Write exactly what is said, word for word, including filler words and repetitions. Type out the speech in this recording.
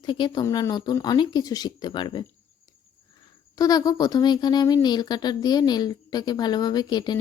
থেকে তোমরা নতুন অনেক কিছু শিখতে পারবে। তো দেখো, প্রথমে এখানে আমি নেল কাটার দিয়ে নেলটাকে ভালোভাবে কেটে।